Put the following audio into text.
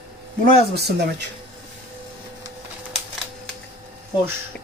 Buna yazmışsın demek. Hoş.